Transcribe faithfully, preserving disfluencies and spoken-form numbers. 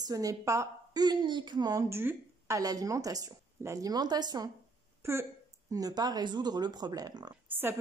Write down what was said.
Ce n'est pas uniquement dû à l'alimentation. L'alimentation peut ne pas résoudre le problème. Ça peut